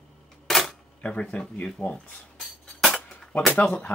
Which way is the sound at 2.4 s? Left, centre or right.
Centre.